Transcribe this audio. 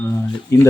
இந்த.